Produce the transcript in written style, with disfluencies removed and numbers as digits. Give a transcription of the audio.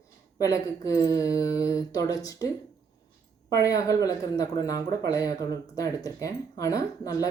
விளக்குக்கு தொடச்சிட்டு, பழைய அகல் விளக்கு இருந்தால் கூட, நான் கூட பழைய அகல் விளக்கு தான் எடுத்திருக்கேன். ஆனால் நல்லா.